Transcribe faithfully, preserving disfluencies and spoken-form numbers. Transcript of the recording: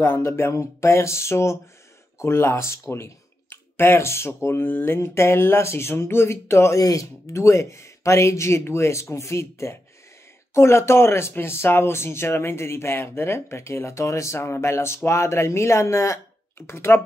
Abbiamo perso con l'Ascoli, perso con l'Entella, sì, sono due vittorie, due pareggi e due sconfitte. Con la Torres pensavo sinceramente di perdere, perché la Torres ha una bella squadra, il Milan purtroppo.